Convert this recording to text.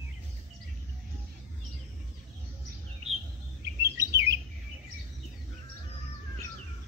(no speech)